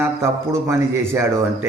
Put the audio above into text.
తప్పుడు పని చేశాడు అంటే.